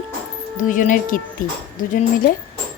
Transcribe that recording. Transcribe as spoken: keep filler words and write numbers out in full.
দুজনের কীর্তি, দুজন মিলে।